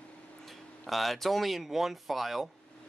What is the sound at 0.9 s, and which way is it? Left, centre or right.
Speech, centre.